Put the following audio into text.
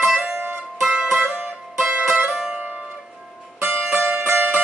(no speech)